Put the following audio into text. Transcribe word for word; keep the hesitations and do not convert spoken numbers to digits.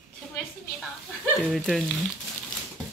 개봉했습니다. 두둔.